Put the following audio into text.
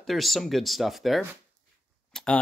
There's some good stuff there.